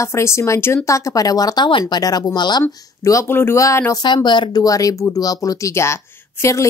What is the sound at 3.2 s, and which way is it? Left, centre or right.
Speech, left.